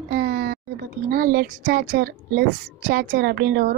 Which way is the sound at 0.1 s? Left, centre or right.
Right.